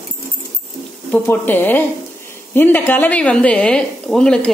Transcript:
உப்பு போட்டு இந்த கலவை வந்து உங்களுக்கு.